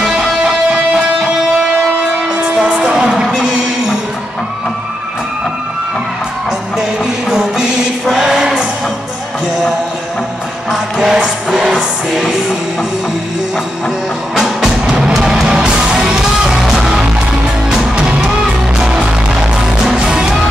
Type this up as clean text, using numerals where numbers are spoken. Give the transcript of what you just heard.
It's lost on me, and maybe we'll be friends. Yeah, I guess we'll see.